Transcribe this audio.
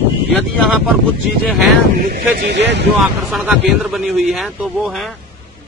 यदि यहाँ पर कुछ चीजें हैं, मुख्य चीजें जो आकर्षण का केंद्र बनी हुई हैं, तो वो हैं।